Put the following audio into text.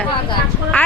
আর।